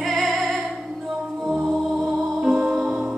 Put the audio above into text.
No more.